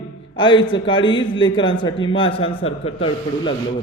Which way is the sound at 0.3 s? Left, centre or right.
Centre.